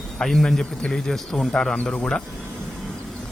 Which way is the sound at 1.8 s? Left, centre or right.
Left.